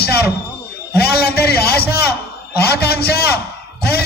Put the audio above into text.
వాళ్ళందరి ఆశ ఆకాంక్ష కోరిక.